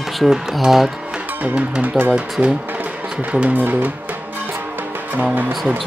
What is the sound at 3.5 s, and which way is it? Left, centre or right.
Speech, right.